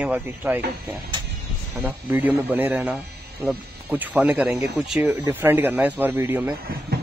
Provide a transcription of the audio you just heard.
बाकी ट्राई करते हैं, है ना। वीडियो में बने रहना, मतलब कुछ फन करेंगे, कुछ डिफरेंट करना है इस बार वीडियो में।